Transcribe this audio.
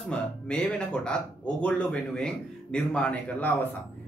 මේ වෙනකොටත් ඕගොල්ලෝ වෙනුවෙන් නිර්මාණය කරලා අවසන්.